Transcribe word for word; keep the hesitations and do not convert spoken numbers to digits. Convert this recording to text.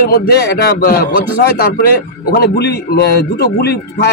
মধ্যে একটা বচসা হয়, তারপরে ওখানে গুলি, দুটো গুলি ফায়ার।